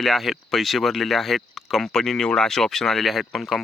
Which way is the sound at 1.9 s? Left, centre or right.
Centre.